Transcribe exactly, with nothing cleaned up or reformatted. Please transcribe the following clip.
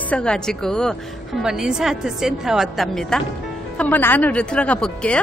있어가지고 한번 인사아트 센터 왔답니다. 한번 안으로 들어가 볼게요.